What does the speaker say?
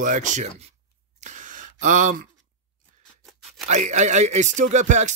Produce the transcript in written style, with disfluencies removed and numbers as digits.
Collection. I still got packs.